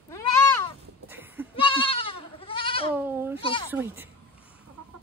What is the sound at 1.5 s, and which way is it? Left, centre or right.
Goat, centre.